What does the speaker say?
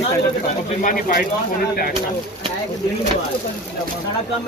Abhimanyu bite.